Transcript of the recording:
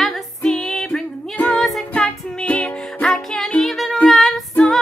Jealousy, bring the music back to me. I can't even write a song.